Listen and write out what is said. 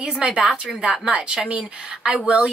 Use my bathroom that much. I mean, I will.